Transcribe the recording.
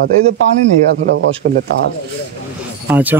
इधर पानी नहीं है, थोड़ा वॉश कर लेता हाथ। अच्छा।